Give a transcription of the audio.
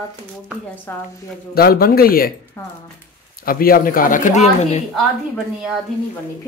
वो भी है, साग भी है जो। दाल बन गई है? हाँ। अभी आपने कहा रख दी है मैंने। आधी बनी, आधी नहीं बनी।